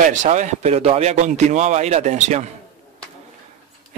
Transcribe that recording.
¿Sabes? Pero todavía continuaba ahí la tensión.